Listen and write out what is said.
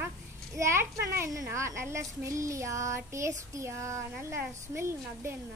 இதை ஆட் பண்ணால் என்னென்னா நல்லா ஸ்மெல்லியாக டேஸ்டியாக நல்ல ஸ்மெல் அப்படியே.